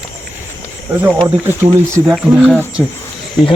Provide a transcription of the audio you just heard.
অর্ধেকটা চলে এসেছে, দেখ দেখা যাচ্ছে। এখানে।